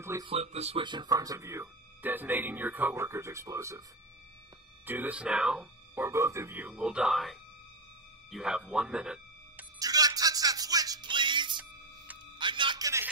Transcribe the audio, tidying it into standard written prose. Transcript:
Simply flip the switch in front of you, detonating your coworker's explosive. Do this now, or both of you will die. You have 1 minute. Do not touch that switch, please! I'm not gonna